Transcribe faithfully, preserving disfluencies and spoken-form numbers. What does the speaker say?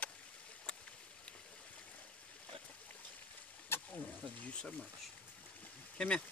Love you so much. Come here.